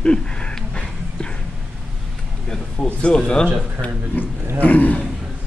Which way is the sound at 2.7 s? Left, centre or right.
Left.